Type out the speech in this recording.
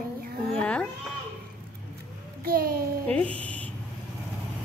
Iya. G. Ish.